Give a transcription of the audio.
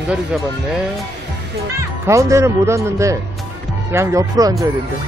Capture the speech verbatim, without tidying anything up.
자리 잡았네. 가운데는 못 왔는데 양 옆으로 앉아야 된대.